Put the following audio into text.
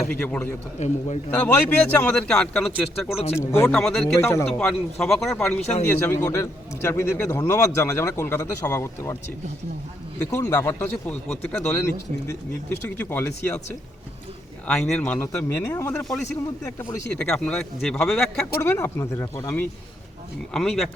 ট্রাফিকে পড়ে যেত। তারা ভয় পেয়েছে, আমাদেরকে আটকানোর চেষ্টা করেছে। কোর্ট আমাদেরকে তাও তো সভা করার পারমিশন দিয়েছে। আমি কোর্টের বিচারপতিদেরকে ধন্যবাদ জানাই যে আমরা কলকাতাতে সভা করতে পারছি। দেখুন, ব্যাপারটা হচ্ছে প্রত্যেকটা দলের নির্দিষ্ট কিছু পলিসি আছে, আইনের মান্যতা মেনে আমাদের পলিসির মধ্যে একটা পলিসি, এটাকে আপনারা যেভাবে ব্যাখ্যা করবেন আপনাদের ব্যাপার। আমি ব্যাখ্যা।